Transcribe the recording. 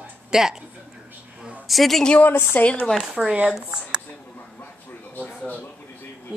Dad. Something you want to say to my friends? What's up?